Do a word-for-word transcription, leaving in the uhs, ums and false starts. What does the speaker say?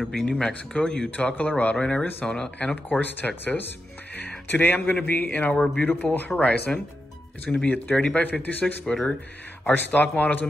To be New Mexico, Utah, Colorado, and Arizona, and of course, Texas. Today, I'm gonna be in our beautiful Horizon. It's gonna be a thirty by fifty-six footer. Our stock model is